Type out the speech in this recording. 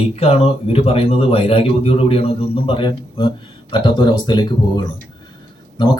ഫേക്കാണോ ഇവർ പറയുന്നത്, വൈരാഗ്യ ബുദ്ധിയോടുകൂടിയാണോ, ഇതൊന്നും പറയാൻ പറ്റാത്തൊരവസ്ഥയിലേക്ക് പോവുകയാണ്. നമുക്ക്.